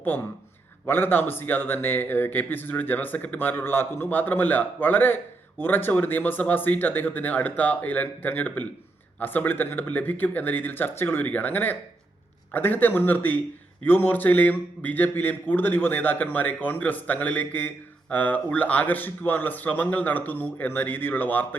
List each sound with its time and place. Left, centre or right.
0.9 s speech: left